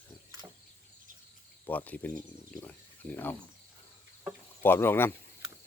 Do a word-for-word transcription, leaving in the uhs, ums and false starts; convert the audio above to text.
ปอดที่เป็นอยู่อันนี้เอา ปอดมันออกน้ำ